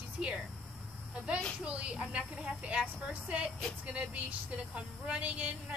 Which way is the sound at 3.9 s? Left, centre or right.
Right.